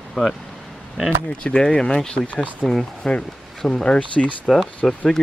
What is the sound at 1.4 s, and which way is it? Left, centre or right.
Speech, centre.